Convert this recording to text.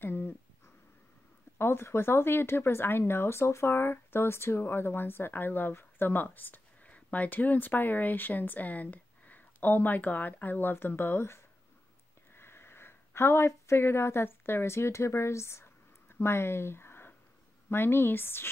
And with all the YouTubers I know so far, those two are the ones that I love the most. My two inspirations, and oh my god, I love them both. How I figured out that there was YouTubers, my niece,